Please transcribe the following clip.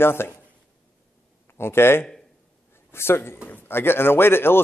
Nothing. Okay? So, I get, and a way to illustrate